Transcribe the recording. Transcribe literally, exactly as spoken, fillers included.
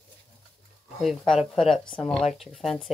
We've got to put up some electric fencing.